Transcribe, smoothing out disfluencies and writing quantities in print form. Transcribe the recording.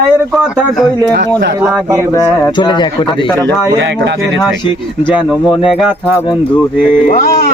ভাইয়ের কথা কইলে মনে লাগে ব্যথা, চলে যায় কোটা দিয়ে। আক্তার ভাইয়ের মুখের হাসি যেন মনে গাথা বন্ধু হে।